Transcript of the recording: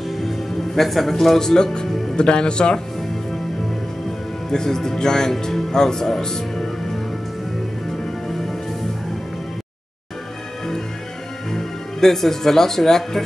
Let's have a close look at the dinosaur. This is the giant Allosaurus. This is Velociraptor.